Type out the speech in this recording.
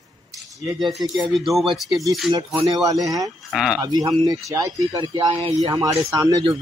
ये जैसे कि अभी 2:20 होने वाले हैं। हाँ। अभी हमने चाय पी करके आए हैं। ये हमारे सामने जो।